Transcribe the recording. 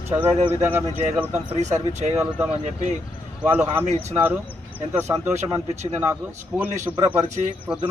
చదివే విధంగా మేము చేయగలుగుతాం, ఫ్రీ సర్వీస్ చేయగలుగుతాం అని చెప్పి వాళ్ళు హామీ ఇచ్చినారు. ఎంతో సంతోషం అనిపించింది నాకు. స్కూల్ని శుభ్రపరిచి ప్రొద్దున.